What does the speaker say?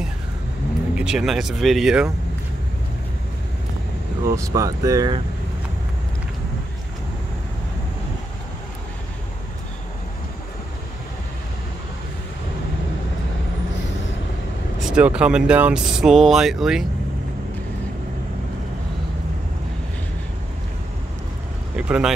I'll get you a nice video. A little spot there. Still coming down slightly. We put a nice